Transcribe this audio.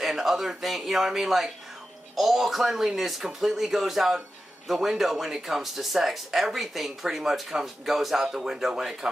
And other things, you know what I mean? Like, all cleanliness completely goes out the window when it comes to sex. Everything pretty much goes out the window when it comes